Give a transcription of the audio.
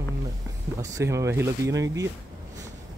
ගස් එහෙම වැහිලා තියෙන විදිය.